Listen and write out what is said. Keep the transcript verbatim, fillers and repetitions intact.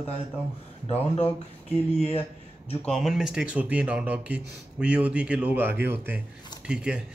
बता देता हूँ। डाउन डॉग के लिए जो कॉमन मिस्टेक्स होती हैं डाउन डॉग की, वो ये होती है कि लोग आगे होते हैं, ठीक है।